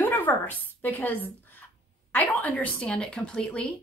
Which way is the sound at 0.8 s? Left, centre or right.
Left.